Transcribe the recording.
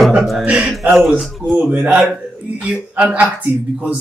Man. That was cool, man. And active because.